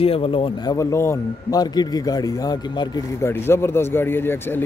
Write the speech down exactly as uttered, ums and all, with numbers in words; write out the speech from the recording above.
Avalon Avalon market की गाड़ी, यहाँ की मार्केट की गाड़ी, ज़बरदस्त गाड़ी है जी। एक्स।